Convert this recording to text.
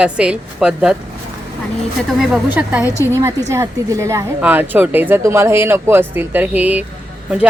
असेल पद्धत. आणि इथे तुम्ही बघू शकता, हे चिनी मातीचे हत्ती दिलेले आहेत. हां, छोटे. जर तुम्हाला हे नको असतील तर हे म्हणजे.